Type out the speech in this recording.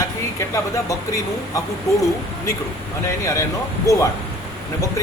ત્યાંથી કેટલા બધા બકરીનું આખું ટોળું નીકળ્યું અને એની હારે એનો ગોવાળ અને બકરી.